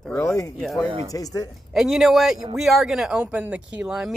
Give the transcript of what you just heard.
Really? Yeah. Before we taste it? And you know what? We are going to open the key lime.